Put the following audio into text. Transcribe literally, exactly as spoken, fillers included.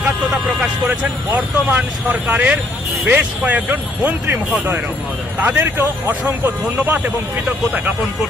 একাত্মতা প্রকাশ করেছেন বর্তমান সরকারের বেশ কয়েকজন মন্ত্রী মহোদয়রাও। তাদেরকেও অসংখ্য ধন্যবাদ এবং কৃতজ্ঞতা জ্ঞাপন করছি।